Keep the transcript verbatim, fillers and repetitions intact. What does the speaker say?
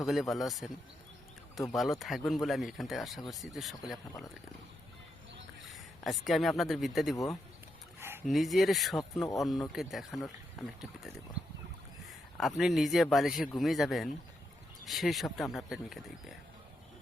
সকলে ভালো আছেন, তো ভালো থাকবেন বলে আমি এখান থেকে আশা করছি যে সকলে আপনার ভালো থাকেন। আজকে আমি আপনাদের বিদ্যা দিব, নিজের স্বপ্ন অন্যকে দেখানোর আমি একটা বিদ্যা দিব। আপনি নিজে বালিশে ঘুমিয়ে যাবেন, সেই স্বপ্ন আপনার প্রেমিকা দেখবে।